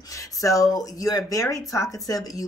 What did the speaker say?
So you're very talkative. You